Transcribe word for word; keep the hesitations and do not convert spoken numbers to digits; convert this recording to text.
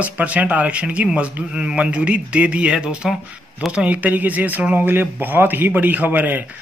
Percent आरक्षण की मंजूरी दे दी है। दोस्तों दोस्तों एक तरीके से सवर्णों के लिए बहुत ही बड़ी खबर है।